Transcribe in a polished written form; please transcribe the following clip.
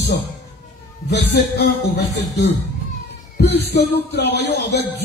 Verset 1 au verset 2. Puisque nous travaillons avec Dieu.